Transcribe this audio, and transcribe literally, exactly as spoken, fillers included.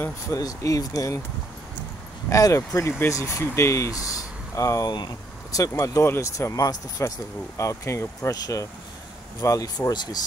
For this evening. I had a pretty busy few days. Um, I took my daughters to a monster festival out King of Prussia, Valley Forge.